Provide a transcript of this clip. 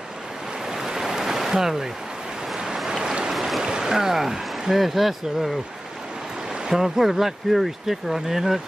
Lovely. Ah, yes, that's the little. So I put a Black Fury sticker on the end of it.